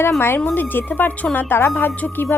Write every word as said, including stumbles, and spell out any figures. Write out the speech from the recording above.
যারা মায়ের মন্দির যেতে পারছো না, তারা ভাবছো কীভাবে।